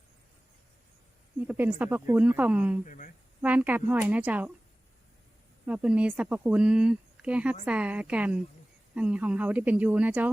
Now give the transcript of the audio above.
นี่ก็เป๋นสรรพคุณของว่านกาบหอยนะเจ้า ว่าเปิ้นมีสรรพคุณแก้ฮักษาอาก๋านของเฮาตี้เป๋นอยู่นะเจ้า